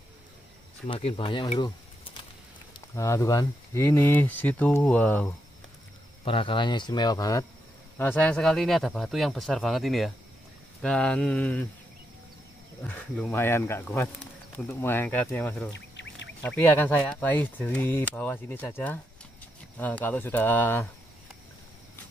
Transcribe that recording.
Semakin banyak Mas Bro. Nah, tuh kan, ini situ, wow, perakarannya istimewa banget. Nah, sayang sekali ini ada batu yang besar banget ini ya, dan lumayan gak kuat untuk mengangkatnya Mas Bro. Tapi akan saya raih dari bawah sini saja. Nah, kalau sudah.